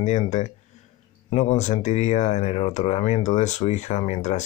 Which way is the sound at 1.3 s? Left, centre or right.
Left.